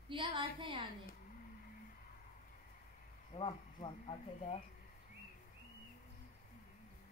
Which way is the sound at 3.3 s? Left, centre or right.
Centre.